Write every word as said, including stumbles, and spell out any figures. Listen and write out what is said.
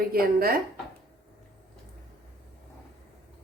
ഒഴിക്കേണ്ടത്.